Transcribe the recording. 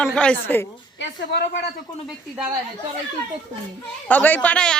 খাইছে। এসে বড় পাড়াতে কোনো ব্যক্তি দাঁড়ায় না, তোরাই কি প্রথম। ওই পাড়ায়।